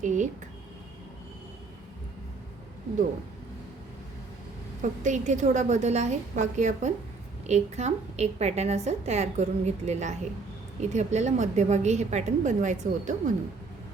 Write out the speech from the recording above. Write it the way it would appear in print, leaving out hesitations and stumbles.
1, 2. फक्त इथे थोडा बदल आहे, बाकी आपण एक खांब एक पॅटर्न असं तयार करून घेतलेलं आहे. इथे आपल्याला मध्यभागी हे पॅटर्न बनवायचं होतं म्हणून.